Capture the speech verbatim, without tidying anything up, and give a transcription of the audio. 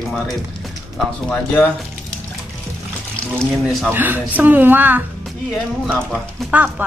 Kemarin langsung aja belungin nih sabunnya sini. Semua. Iya, emang kenapa? Apa-apa.